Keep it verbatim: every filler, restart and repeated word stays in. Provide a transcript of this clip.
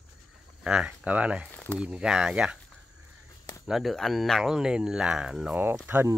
À, các bác này, nhìn gà chưa? Nó được ăn nắng nên là nó thân.